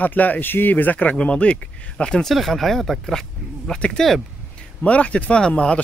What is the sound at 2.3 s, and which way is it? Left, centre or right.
Speech, centre.